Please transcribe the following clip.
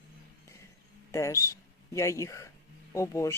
Теж я їх обожнюю.